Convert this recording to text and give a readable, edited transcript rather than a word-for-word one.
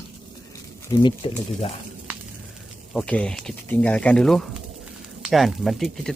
Limited lah juga. Okey, kita tinggalkan dulu. Kan, nanti kita.